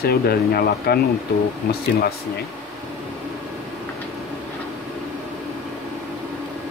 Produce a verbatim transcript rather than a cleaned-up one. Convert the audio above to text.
Saya udah nyalakan untuk mesin lasnya.